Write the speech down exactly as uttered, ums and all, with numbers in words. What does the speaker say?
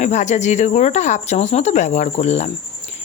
আমি ভাজা জিরে গুঁড়োটা হাফ চামচ মতো ব্যবহার করলাম।